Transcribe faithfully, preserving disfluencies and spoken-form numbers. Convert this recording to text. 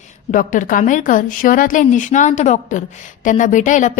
Doctor कामेरकर शहरातले निष्णांत doctor. त्यांना भेटायला.